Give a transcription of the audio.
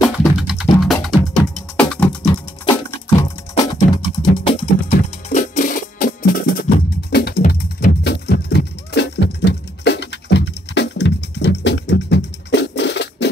(no speech)